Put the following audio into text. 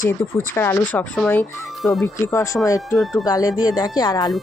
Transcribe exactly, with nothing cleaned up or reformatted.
যেহেতু ফুচকার আলু সবসময় তো বিক্রি করার সময় একটু একটু গালে দিয়ে দেখে, আর আলু।